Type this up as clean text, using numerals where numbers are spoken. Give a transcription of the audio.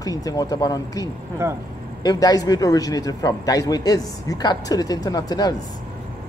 Clean thing out of an unclean. If that is where it originated from, that is where it is. You can't turn it into nothing else.